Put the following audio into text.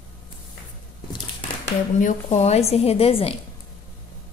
Pego meu cós e redesenho.